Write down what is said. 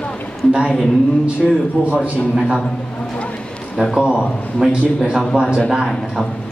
ได้เห็นชื่อผู้เข้าชิงนะครับ แล้วก็ไม่คิดเลยครับว่าจะได้นะครับ